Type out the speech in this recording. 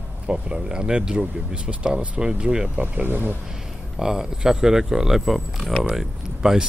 Popravlja, a ne druge. Mi smo stalno skloni druge da popravljamo. A kako je rekao lepo Pajs.